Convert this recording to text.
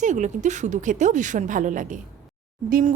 এগুলো কিন্তু শুধু খেতেও ভীষণ ভালো লাগে। ডিম।